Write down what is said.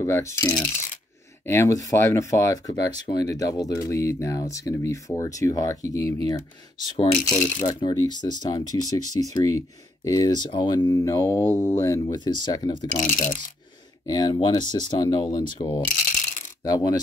Quebec's chance. And with 5 and a 5, Quebec's going to double their lead now. It's going to be 4-2 hockey game here. Scoring for the Quebec Nordiques this time, 263, is Owen Nolan with his second of the contest. And one assist on Nolan's goal. That one